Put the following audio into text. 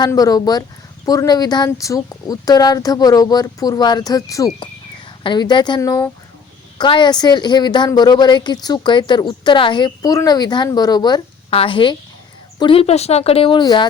बरोबर, पूर्ण विधान चूक, उत्तरार्ध बरोबर, पूर्वार्ध चूक. आणि विद्यार्थ्यांनो, काय असेल? हे विधान बरोबर आहे की चूक आहे? तर उत्तर आहे पूर्ण विधान बरोबर आहे. पुढील प्रश्नाकडे वळूया.